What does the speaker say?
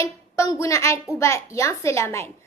Penggunaan ubat yang selamat.